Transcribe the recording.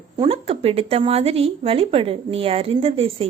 உனக்கு பிடித்த மாதிரி வழிபடு. நீ அறிந்ததை செய்.